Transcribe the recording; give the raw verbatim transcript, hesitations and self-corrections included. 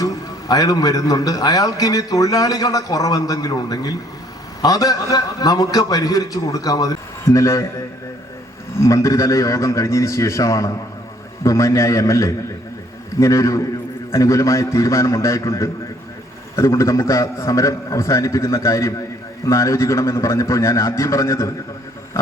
അയാളും വരുന്നുണ്ട്. അയാൾക്ക് ഇനി തൊഴിലാളികളുടെ കുറവ് എന്തെങ്കിലും ഉണ്ടെങ്കിൽ അത് നമുക്ക് പരിഹരിച്ചു കൊടുക്കാം. അതിന് ഇന്നലെ മന്ത്രിതല യോഗം കഴിഞ്ഞതിന് ശേഷമാണ് ബഹുമാന്യനായ M L A ഇങ്ങനെയൊരു അനുകൂലമായ തീരുമാനമുണ്ടായിട്ടുണ്ട്, അതുകൊണ്ട് നമുക്ക് ആ സമരം അവസാനിപ്പിക്കുന്ന കാര്യം ഒന്ന് ആലോചിക്കണമെന്ന് പറഞ്ഞപ്പോൾ ഞാൻ ആദ്യം പറഞ്ഞത്.